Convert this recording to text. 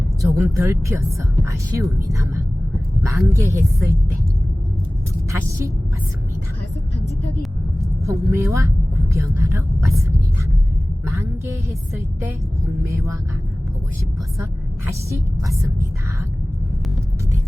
조금 덜 피어서 아쉬움이 남아 만개했을 때 다시 왔습니다. 과속 방지턱이 홍매화 구경하러 왔습니다. 만개했을 때 홍매화가 보고 싶어서 다시 왔습니다. 기대가.